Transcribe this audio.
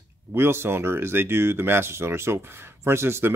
wheel cylinder as they do the master cylinder. So for instance, the